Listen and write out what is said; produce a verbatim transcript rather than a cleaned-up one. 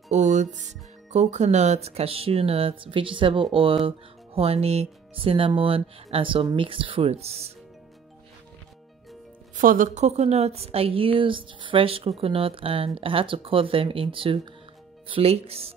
oats, coconut, cashew nuts, vegetable oil, honey, cinnamon, and some mixed fruits. For the coconuts, I used fresh coconut and I had to cut them into flakes.